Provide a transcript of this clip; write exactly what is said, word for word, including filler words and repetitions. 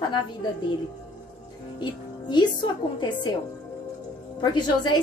Na vida dele. E isso aconteceu porque José